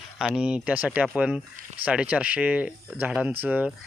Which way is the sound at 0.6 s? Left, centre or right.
Right.